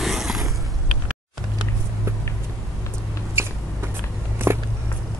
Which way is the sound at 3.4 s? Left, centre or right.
Right.